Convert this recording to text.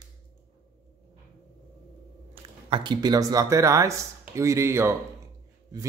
Aqui pelas laterais, eu irei, ó,